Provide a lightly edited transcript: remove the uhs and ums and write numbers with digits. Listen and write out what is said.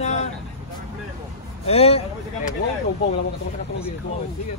Un poco la boca, te voy a sacar todos los dientes.